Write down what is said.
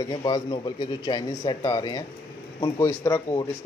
बाज़ नोबल के जो चाइनीज़ सेट आ रहे हैं उनको इस तरह कोट।